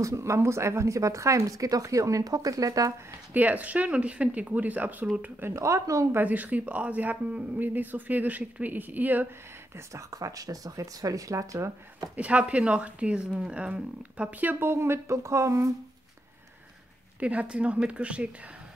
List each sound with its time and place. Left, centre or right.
0.0 s speech: right
3.3 s speech: right
5.5 s a woman's voice: right
6.1 s speech: right
10.1 s speech: right
12.2 s speech: right
14.5 s speech: right
17.2 s speech: right